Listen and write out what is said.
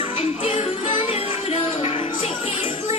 And do the noodle, shake it.